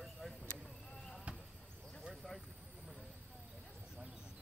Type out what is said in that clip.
Where's Isaac?